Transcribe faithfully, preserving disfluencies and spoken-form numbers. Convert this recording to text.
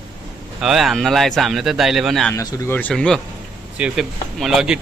है हान्न लागेको छ हामीले त, दाइले पनि हान्न सुरु गरिसक्नुभयो। त्यो चाहिँ मैले अघि।